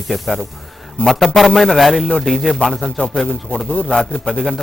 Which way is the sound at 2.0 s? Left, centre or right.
Centre.